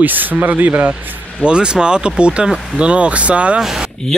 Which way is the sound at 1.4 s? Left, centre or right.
Centre.